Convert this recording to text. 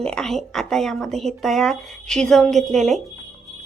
आहे. आता यामध्ये हे तयार शिजवून घेतलेले.